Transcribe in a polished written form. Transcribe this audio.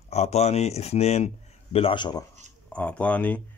أعطاني 2 بالعشرة، أعطاني.